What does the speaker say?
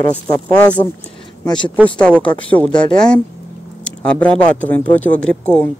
Растопазом. Значит, после того, как все удаляем, обрабатываем противогрибковым